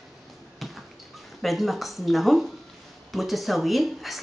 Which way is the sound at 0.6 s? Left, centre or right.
Centre.